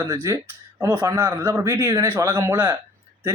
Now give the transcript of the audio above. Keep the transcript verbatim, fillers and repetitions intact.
இருந்துச்சு, ரொம்ப ஃபன்னாக இருந்தது. அப்புறம் விடிவி கணேஷ் வழக்கம் போல்.